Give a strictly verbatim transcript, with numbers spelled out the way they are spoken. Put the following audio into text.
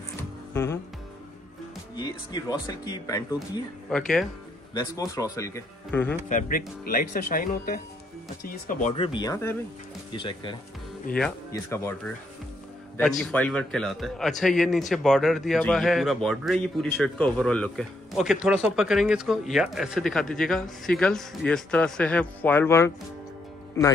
हम्म ये इसकी raw silk की पैंट होती है, okay, waste coast raw silk है, हम्म फैब्रिक लाइट से शाइन होता है। अच्छा, ये इसका बॉर्डर भी है ताहिर भाई, ये चेक करें, या ये इसका बॉर्डर है। Then ये अच्छा फॉइल वर्क कहलाता है। अच्छा, ये नीचे बॉर्डर दिया हुआ है। जी, ये पूरा बॉर्डर है, ये पूरी शर्ट का ओवरऑल लुक है। ओके, थोड़ा सा ऊपर करेंगे इसको या ऐसे दिखा दीजिएगा। सीगल्स ये इस तरह से है, फॉइल वर्क।